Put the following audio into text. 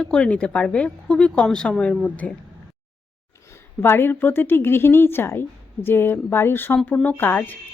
করে নিতে পারবে খুবই কম সময়ের মধ্যে। বাড়ির প্রতিটি গৃহিণীই চায় যে বাড়ির সম্পূর্ণ কাজ।